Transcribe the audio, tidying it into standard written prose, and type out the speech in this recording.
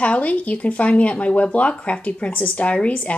Hallie. You can find me at my weblog, Crafty Princess Diaries,